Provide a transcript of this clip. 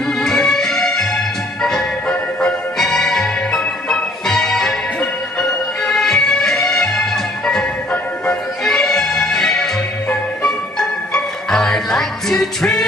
I'd like to